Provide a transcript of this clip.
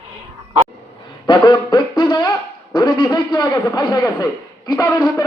এখন দেখতে যায় উনি নিজেই কি হয়ে গেছে, ফাইসা গেছে। কিতাবের ভিতরে।